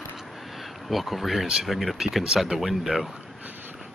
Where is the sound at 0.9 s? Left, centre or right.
Centre.